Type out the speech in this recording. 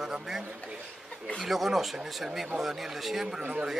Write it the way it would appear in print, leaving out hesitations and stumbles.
También. Y lo conocen, es el mismo Daniel de siempre, un hombre que